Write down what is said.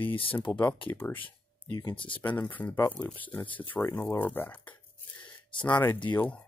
These simple belt keepers, you can suspend them from the belt loops and it sits right in the lower back. It's not ideal.